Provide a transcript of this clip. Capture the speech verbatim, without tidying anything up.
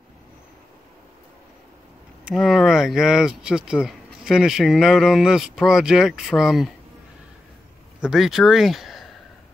All right, guys, just a finishing note on this project from the Beachery.